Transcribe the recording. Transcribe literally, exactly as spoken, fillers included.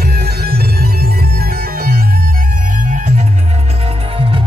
(no speech)